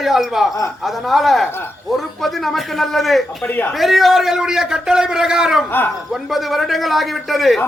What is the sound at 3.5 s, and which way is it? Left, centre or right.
Speech, left.